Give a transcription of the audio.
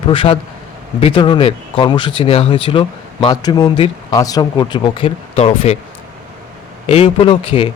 প্রসাদ বিতরণের কর্মসূচি নেওয়া হয়েছিল মাতৃমন্দির আশ্রম কর্তৃপক্ষের তরফে। এই উপলক্ষে।